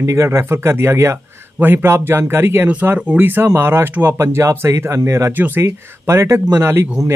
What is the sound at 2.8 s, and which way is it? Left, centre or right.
Speech, right.